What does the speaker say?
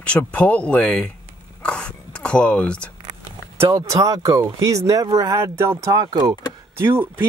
Chipotle closed. Del Taco. He's never had Del Taco. Do you